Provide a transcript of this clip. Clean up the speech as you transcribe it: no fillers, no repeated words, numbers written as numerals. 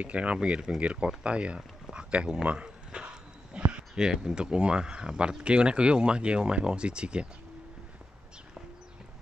Kayak nang pinggir-pinggir kota ya akeh omah. Ya bentuk omah apart ki nek ki omah wong siji ki.